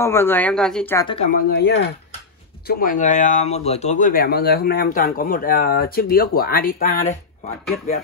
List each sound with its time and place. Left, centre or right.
0.0 s speech: centre
1.0 s speech: left
1.5 s speech: left